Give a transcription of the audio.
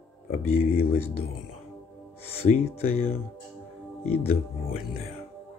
Объявилась дома, сытая и довольная.